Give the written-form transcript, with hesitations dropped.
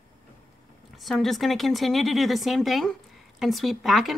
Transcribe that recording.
So I'm just going to continue to do the same thing and sweep back and